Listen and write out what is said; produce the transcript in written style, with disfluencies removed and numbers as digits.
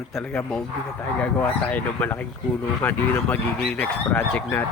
Talaga maumpisa tayo, gagawa tayo ng malaking kulungan. Yun ang magiging next project natin.